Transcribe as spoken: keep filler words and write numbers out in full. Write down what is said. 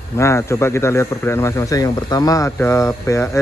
Nah, coba kita lihat perbedaan masing-masing. Yang pertama ada P H.